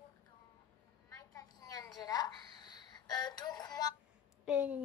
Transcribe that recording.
Dans My Talking Angela. Donc moi.